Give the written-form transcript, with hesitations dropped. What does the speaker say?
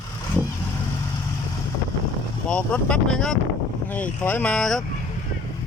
บอกรถแป๊บนึงครับให้ถอยมาครับ